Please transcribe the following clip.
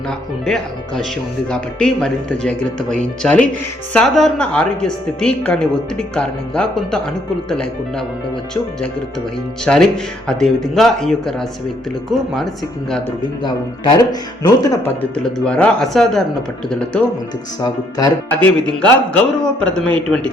ఉండే అవకాశం ఉంది కాబట్టి మరింత జాగ్రత్త వహించాలి. సాధారణ ఆరోగ్య స్థితి కానీ ఒత్తిడి కారణంగా కొంత అనుకూలత లేకుండా ఉండవచ్చు, జాగ్రత్త వహించాలి. అదేవిధంగా ఈ యొక్క రాశి వ్యక్తులకు మానసికంగా దృఢంగా ఉంటారు. నూతన పద్ధతుల ద్వారా అసాధారణ పట్టుదలతో ముందుకు సాగుతారు. అదేవిధంగా గౌరవప్రదమైనటువంటి